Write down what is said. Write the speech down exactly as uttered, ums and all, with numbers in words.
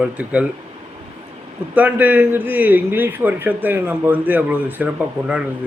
வாழ்த்துக்கள். புத்தாண்டுங்கிறது இங்கிலீஷ் வருஷத்தை நம்ம வந்து அவ்வளோ சிறப்பாக கொண்டாடுறது.